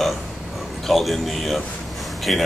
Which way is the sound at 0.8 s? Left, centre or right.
Centre.